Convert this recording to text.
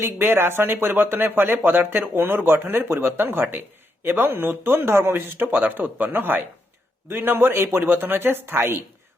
লিখবে, রাসায়নিক পরিবর্তনের ফলে পদার্থের অণুর গঠনের পরিবর্তন ঘটে এবং নতুন ধর্মবিশিষ্ট পদার্থ উৎপন্ন হয়। 2 নম্বর, এই পরিবর্তন হচ্ছে স্থায়ী।